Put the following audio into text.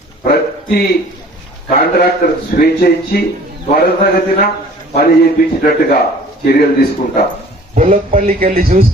ప్రతి కాంట్రాక్టర్ స్వేచ్ఛ ఇచ్చి త్వరితగతిన పని చేయించేటట్టుగా చర్యలు తీసుకుంటా. బొల్లపల్లికి వెళ్ళి.